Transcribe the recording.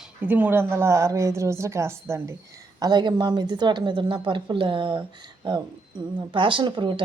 ఇది 365 రోజులు కాస్తుందండి. అలాగే మా మిద్దె తోట మీద ఉన్న purple passion fruit.